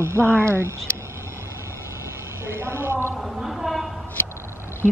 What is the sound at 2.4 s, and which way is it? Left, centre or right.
Speech, right.